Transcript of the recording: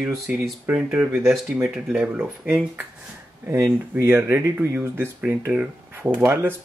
series printer with estimated level of ink, and we are ready to use this printer for wireless.